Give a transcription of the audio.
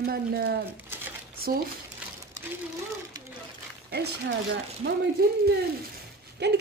كمان صوف. إيش هذا؟ ماما يجنن. كأنك.